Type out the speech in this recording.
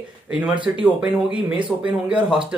University open होगी, mess open होंगे और हॉस्टल।